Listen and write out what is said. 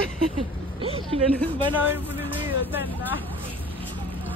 No nos van a ver por ese video tan largo.